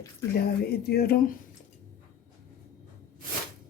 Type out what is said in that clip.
ilave ediyorum.